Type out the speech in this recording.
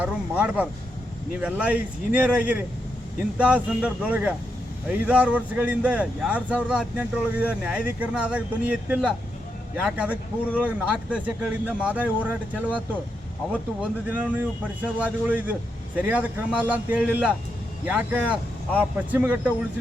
ಯಾರು ಮಾಡಬಾರ್ದು. ನೀವೆಲ್ಲ ಈಗ ಸೀನಿಯರ್ ಆಗಿರಿ. ಇಂಥ ಸಂದರ್ಭದೊಳಗೆ 5-6 ವರ್ಷಗಳಿಂದ 2018ರೊಳಗೆ ನ್ಯಾಯಾಧೀಕರಣ ಆದಾಗ ಧ್ವನಿ ಎತ್ತಿಲ್ಲ ಯಾಕೆ? ಅದಕ್ಕೆ ಪೂರ್ವದೊಳಗೆ 4 ದಶಕಗಳಿಂದ ಮಹದಾಯಿ ಹೋರಾಟ ಚಾಲುವಾತು. ಅವತ್ತು ಒಂದು ದಿನ ನೀವು ಪರಿಸರವಾದಿಗಳು ಇದು ಸರಿಯಾದ ಕ್ರಮ ಅಲ್ಲ ಅಂತ ಹೇಳಲಿಲ್ಲ. ಯಾಕೆ ಆ ಪಶ್ಚಿಮ ಘಟ್ಟ ಉಳಿಸಿ?